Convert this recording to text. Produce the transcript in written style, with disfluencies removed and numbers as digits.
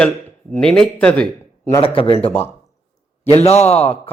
நினைத்தது நடக்க வேண்டுமா? எல்லா